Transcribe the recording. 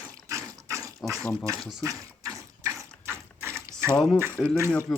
Aslan parçası. Sağımı elle mi yapıyorsun?